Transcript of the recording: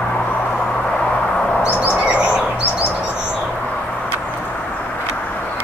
(no speech)